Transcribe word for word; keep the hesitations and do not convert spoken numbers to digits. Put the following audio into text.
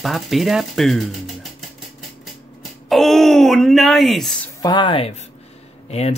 Bop-be-da-boo. Oh, nice! Five. And